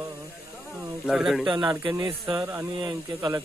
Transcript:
Collector Nadkarni sir आनी हेंचे collector.